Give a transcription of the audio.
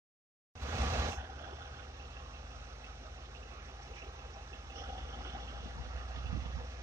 (no speech)